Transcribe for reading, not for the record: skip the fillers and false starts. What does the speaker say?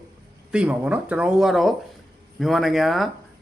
သိမှာပေါ့နော်ကျွန်တော်တို့ကတော့မြန်မာနိုင်ငံက